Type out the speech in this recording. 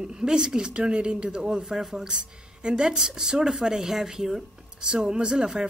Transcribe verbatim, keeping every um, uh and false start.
Basically turn it into the old Firefox, and that's sort of what I have here. So Mozilla Firefox.